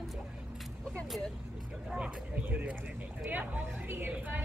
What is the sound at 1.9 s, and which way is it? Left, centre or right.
A woman's voice, centre.